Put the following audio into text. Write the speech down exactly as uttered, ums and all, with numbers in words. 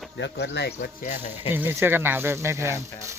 เดี๋ยวกดไลค์กดแชร์ให้ นี่มีเสื้อกันหนาวด้วยไม่แพง ครับ